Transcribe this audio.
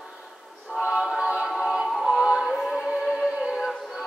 За врагом молился.